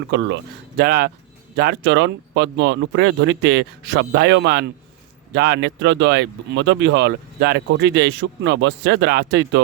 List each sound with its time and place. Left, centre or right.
0.1 s speech: right